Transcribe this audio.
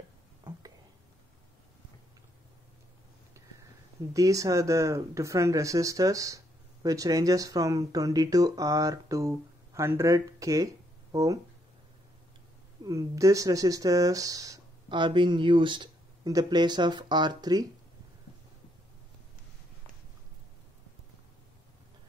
Okay. These are the different resistors which ranges from 22R to 100K ohm. These resistors are being used in the place of R3.